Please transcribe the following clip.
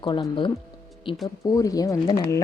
குழம்பு. இப்போ பூரியை வந்து நல்லா.